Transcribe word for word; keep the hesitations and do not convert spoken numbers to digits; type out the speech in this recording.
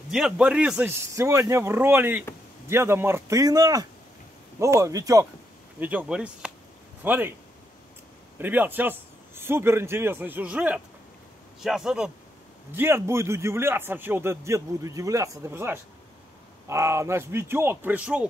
Дед Борисыч сегодня в роли деда Мартына. Ну, Витек, Витек Борисович. Смотри, ребят, сейчас супер интересный сюжет. Сейчас этот дед будет удивляться, вообще вот этот дед будет удивляться, ты представляешь? А наш Витек пришел.